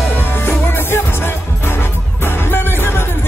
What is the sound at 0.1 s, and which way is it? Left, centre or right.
Music, left.